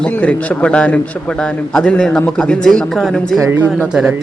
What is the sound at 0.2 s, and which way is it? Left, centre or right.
A man's voice, centre.